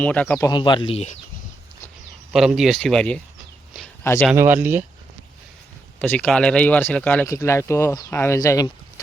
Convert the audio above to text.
મોટા કપા હમ વાર લઈએ, પરમ દિવસથી વારીએ. આજે અમે વાર લઈએ, પછી કાલે રવિવાર છે એટલે કાલે કંઈક લાઇટો આવે જાય એમ.